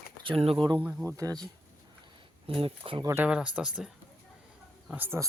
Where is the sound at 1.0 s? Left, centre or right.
Right.